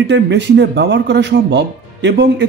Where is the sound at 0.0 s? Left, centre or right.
Right.